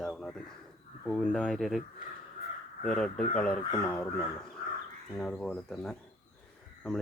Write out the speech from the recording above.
ആവണത്. പൂവിന്റെ മാതിരി ഒരു റെഡ് കളർക്ക് മാറുന്നുള്ളൂ. പിന്നെ അതുപോലെ തന്നെ നമ്മൾ.